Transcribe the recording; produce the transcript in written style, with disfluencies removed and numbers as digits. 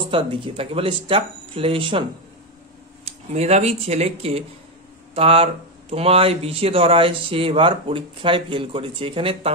অবস্থার দিকে, তাকে বলে স্ট্যাগফ্লেশন। মেধাবী ছেলেকে তার তোমায় বিষে ধরায় সে এবার পরীক্ষায় ফেল করেছে। এখানে